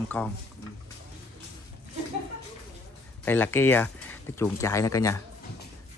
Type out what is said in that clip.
Con. Đây là cái chuồng trại nè cả nhà.